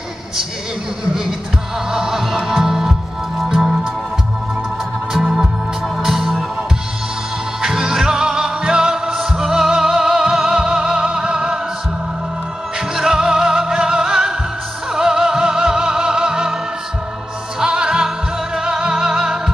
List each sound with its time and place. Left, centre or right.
1.9 s music: centre
5.2 s music: centre
7.6 s music: centre
12.7 s music: centre
17.6 s music: centre